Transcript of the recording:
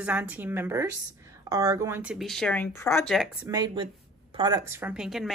Design team members are going to be sharing projects made with products from Pinknmae.